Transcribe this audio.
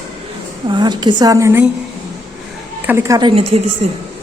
আর কিছু আনে নাই, খালি খাটাই নিয়ে দিছে।